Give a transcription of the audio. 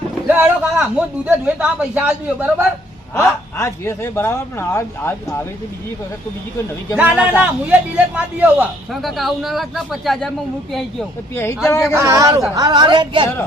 લે હેડો કાકા, હું દૂધે ધોઈને તો આ પૈસા આલ દઉં, બરોબર? હા, જે છે બરાબર, પણ આવી રીતે બીજી વખત કોઈ બીજી કોઈ નવી ગેમ ના ના ના, હું એ ડિલેટ મારી દઉં હવે. શું કાકા, આવું ના લાગતા 50,000માં હું પહેરી ગયો. તો પેહી જ જવાય કે. હારું હારું હારું, હેડ ઘેર.